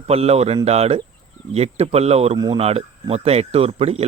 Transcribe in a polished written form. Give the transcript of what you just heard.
பல்ல ஒரு 2 ஆடு, 8 பல்ல ஒரு 3 ஆடு, மொத்தம் 8 உருப்படி.